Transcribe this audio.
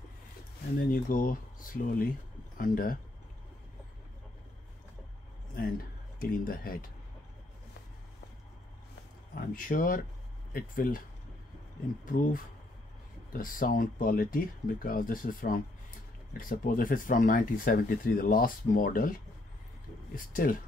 And then you go slowly under and clean the head. I'm sure it will improve the sound quality, because this is from, let's suppose if it's from 1973, the last model, is still.